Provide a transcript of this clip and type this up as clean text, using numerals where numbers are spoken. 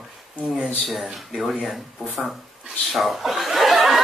宁愿选榴莲不放手。